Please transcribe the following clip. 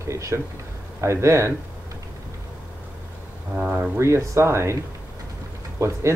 I then reassign what's in